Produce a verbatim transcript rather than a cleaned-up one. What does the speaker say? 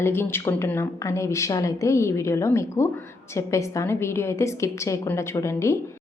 అలిగించుకుంటున్నాం అనే విషయాలైతే ఈ వీడియోలో మీకు చెప్పేస్తాను. వీడియో అయితే స్కిప్ చేయకుండా చూడండి.